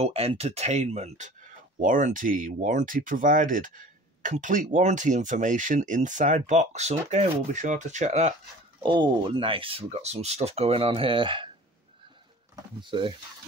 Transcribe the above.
Entertainment. Warranty provided. Complete warranty information inside box. Okay, we'll be sure to check that. Oh, nice. We've got some stuff going on here. Let's see.